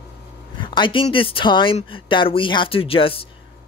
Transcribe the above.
I think this time that we have to just